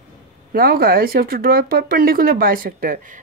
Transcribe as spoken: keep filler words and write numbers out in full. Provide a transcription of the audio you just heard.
Now guys, you have to draw a perpendicular bisector.